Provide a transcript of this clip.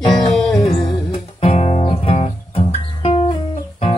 Yeah.